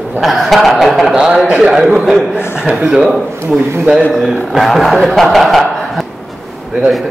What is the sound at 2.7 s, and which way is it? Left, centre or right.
Speech, centre.